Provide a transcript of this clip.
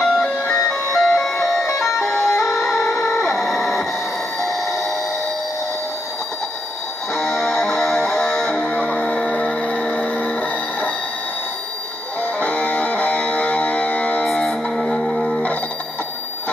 (no speech)